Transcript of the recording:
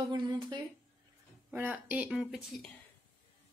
Vous le montrer. Voilà, et mon petit.